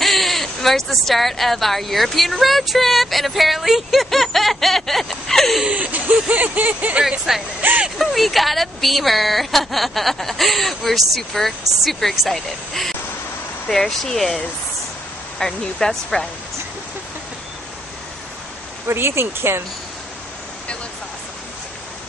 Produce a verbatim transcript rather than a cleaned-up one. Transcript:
It marks the start of our European road trip, and apparently we're excited. We got a Beamer. We're super, super excited. There she is, our new best friend. What do you think, Kim? It looks awesome.